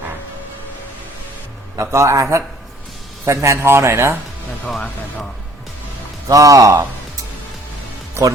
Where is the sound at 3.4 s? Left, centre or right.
Right.